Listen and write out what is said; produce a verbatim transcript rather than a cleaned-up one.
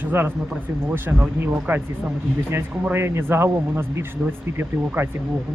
Зараз ми працюємо лише на одній локації, саме тут в Деснянському районі. Загалом у нас більше двадцяти п'яти локацій було.